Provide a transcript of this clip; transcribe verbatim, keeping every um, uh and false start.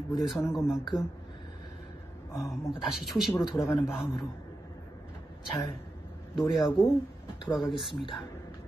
무대에 서는 것만큼 어, 뭔가 다시 초심으로 돌아가는 마음으로 잘 노래하고 돌아가겠습니다.